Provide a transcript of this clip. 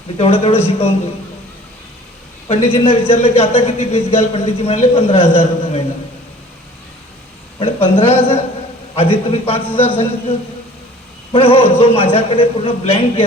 मी तेवढं तेवढं शिकवून देऊ. पंडितजींना विचारलं की आता किती फीस घ्याल? पंडितजी म्हणाले 15,000 रुपये महिना. म्हणजे 15,000? आधी तुम्ही 5,000 सांगितलं होतं. म्हणजे हो, जो माझ्याकडे पूर्ण ब्लँक.